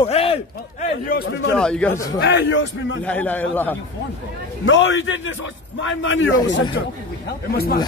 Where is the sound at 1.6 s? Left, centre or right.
Centre.